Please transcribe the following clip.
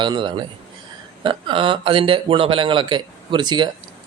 അതിന്റെ ഗുണഫലങ്ങളൊക്കെ വൃശ്ചിക.